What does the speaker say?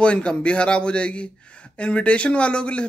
वो इनकम भी ख़राब हो जाएगी। इनविटेशन वालों के लिए।